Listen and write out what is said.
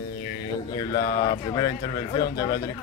En la primera intervención de Beatriz.